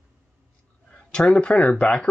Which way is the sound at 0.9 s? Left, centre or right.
Centre.